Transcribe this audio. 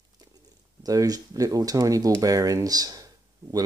Those little tiny ball bearings will